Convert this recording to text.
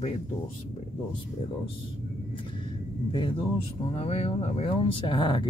B2, B2, B2. B2, no la veo, la B11, ajá, aquí.